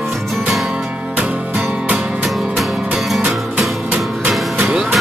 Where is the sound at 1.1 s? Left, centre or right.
Right.